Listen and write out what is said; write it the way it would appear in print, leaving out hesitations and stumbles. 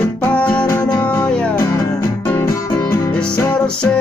Paranoia, e sarò sempre.